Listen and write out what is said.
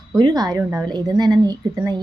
ഒരു കാര്യം ഉണ്ടാവില്ല. ഇതിൽ നിന്ന് തന്നെ കിട്ടുന്ന ഈ